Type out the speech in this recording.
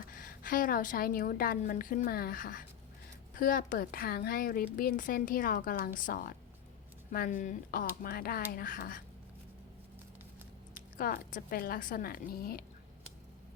ให้เราใช้นิ้วดันมันขึ้นมาค่ะ เพื่อเปิดทางให้ริบบิ้นเส้นที่เรากำลังสอด มันออกมาได้นะคะ ก็จะเป็นลักษณะนี้